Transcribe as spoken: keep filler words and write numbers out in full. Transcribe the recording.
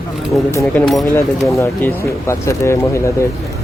এই দেখুন, এখানে মহিলাদের জন্য আর কি, বাচ্চাদের, মহিলাদের।